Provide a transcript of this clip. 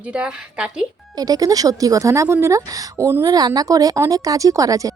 সবজিটা কাটি। এটা কিন্তু সত্যি কথা না বন্ধুরা, উনুনে রান্না করে অনেক কাজই করা যায়।